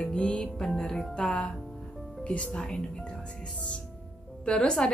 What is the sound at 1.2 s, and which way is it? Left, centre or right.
A woman's voice, left.